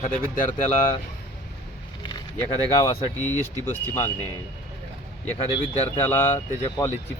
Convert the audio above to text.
एखाद्या विद्यार्थ्याला एखाद्या गावासाठी ST बसची मागणी आहे, एखाद्या विद्यार्थ्याला त्याच्या कॉलेजची.